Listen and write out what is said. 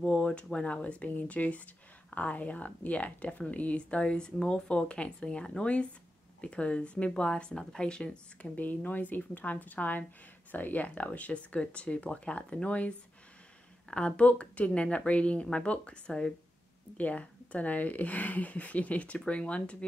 Ward when I was being induced, I definitely used those more for cancelling out noise, because midwives and other patients can be noisy from time to time. So yeah, that was just good to block out the noise. Book, didn't end up reading my book, so yeah, don't know if you need to bring one, to be